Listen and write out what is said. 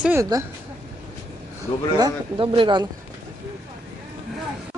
Працює, да? Да? Добрий ранок. Добрий ранок.